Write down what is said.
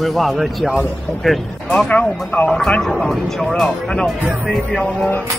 没办法再加了。OK，然后刚刚我们打完3局保龄球了，看到我们的飞镖呢。